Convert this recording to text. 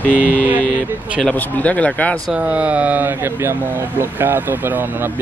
E c'è la possibilità che la casa che abbiamo bloccato però non abbiamo.